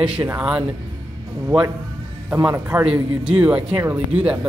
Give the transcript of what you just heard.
On what amount of cardio you do, I can't really do that. But